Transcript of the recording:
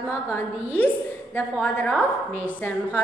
Gandhi is the father of nation.